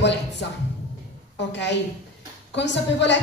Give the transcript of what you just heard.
Consapevolezza, ok? Consapevolezza.